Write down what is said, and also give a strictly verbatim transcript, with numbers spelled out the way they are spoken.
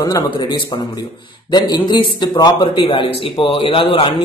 வந்து நமக்கு ரெடியூஸ் பண்ண முடியும். தென் increased property values. இப்போ ஏதாவது ஒரு.